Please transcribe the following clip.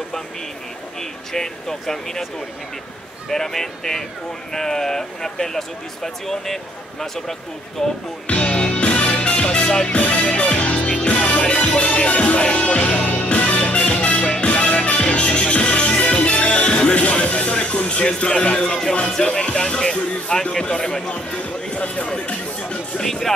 Bambini, i 100 camminatori, quindi veramente una bella soddisfazione, ma soprattutto un passaggio ulteriore ci spinge a fare ancora meglio, a fare ancora di più, perché comunque la grande Le vuole stare concentrare nella se lo merita anche Torremaggiore. Un ringraziamento.